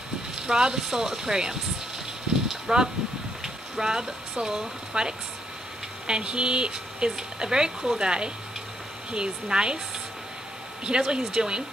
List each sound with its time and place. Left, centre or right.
0.4 s speech: centre
2.4 s a sound: centre
3.4 s speech: centre
10.8 s speech: right